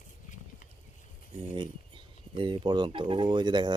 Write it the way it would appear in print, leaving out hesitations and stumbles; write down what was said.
এই এই পর্যন্ত ওই যে দেখা।